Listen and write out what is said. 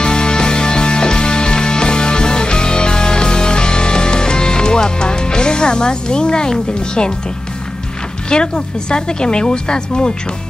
Guapa, eres la más linda e inteligente. Quiero confesarte que me gustas mucho.